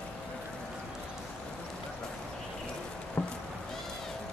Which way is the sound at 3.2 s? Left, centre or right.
Left.